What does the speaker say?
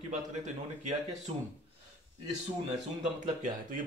की बात करें तो इन्होंने किया क्या, सून, ये सून है, सून का मतलब क्या है, तो ये।